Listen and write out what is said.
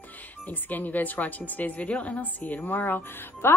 Thanks again, you guys, for watching today's video, and I'll see you tomorrow. Bye!